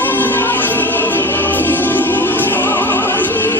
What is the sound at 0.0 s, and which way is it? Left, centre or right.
Music, left.